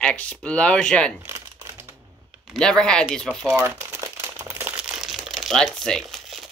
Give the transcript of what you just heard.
Xplosion. Never had these before. Let's see.